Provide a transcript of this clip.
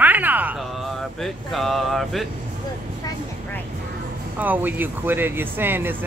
Carpet, carpet. Look pregnant right now. Oh, will you quit it? You're saying this.